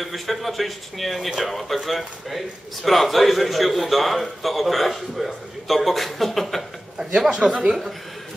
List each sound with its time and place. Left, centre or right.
0.0 s a man's voice: centre
7.2 s speech: centre